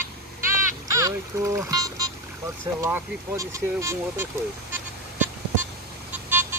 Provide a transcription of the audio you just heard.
28, pode ser lacre, pode ser alguma outra coisa.